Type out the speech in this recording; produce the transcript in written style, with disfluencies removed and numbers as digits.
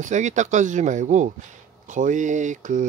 세게 닦아주지 말고 거의 그